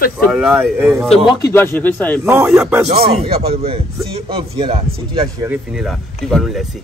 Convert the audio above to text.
Voilà. C'est moi qui dois gérer ça. Non, il n'y a pas de souci. Non, il n'y a pas de problème. Si on vient là, si tu as géré, fini là, tu vas nous laisser.